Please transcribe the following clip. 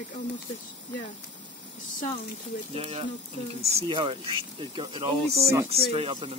Like almost this, yeah, sound to it. Yeah. Not, and you can see how it all sucks straight up in the